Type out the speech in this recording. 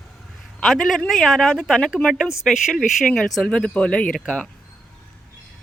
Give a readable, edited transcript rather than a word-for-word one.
அதிலிருந்து யாராவது தனக்கு மட்டும் ஸ்பெஷல் விஷயங்கள் சொல்வது போல இருக்கா?